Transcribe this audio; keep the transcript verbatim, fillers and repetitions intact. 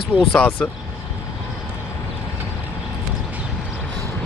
Beyzbol sahası.